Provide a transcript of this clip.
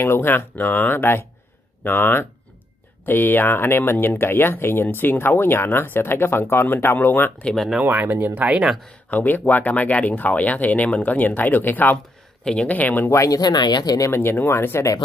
Luôn ha. Nó đây. Nó thì anh em mình nhìn kỹ á, thì nhìn xuyên thấu cái nhện á sẽ thấy cái phần con bên trong luôn á. Thì mình ở ngoài mình nhìn thấy nè, không biết qua camera điện thoại á, thì anh em mình có nhìn thấy được hay không. Thì những cái hàng mình quay như thế này á, thì anh em mình nhìn ở ngoài nó sẽ đẹp hơn.